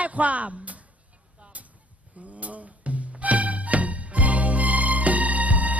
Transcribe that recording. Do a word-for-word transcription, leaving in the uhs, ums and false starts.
ความ